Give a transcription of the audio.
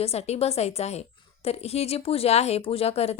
पूजेसाठी बसायचं आहे. तर ही जी पूजा आहे, पूजा करत.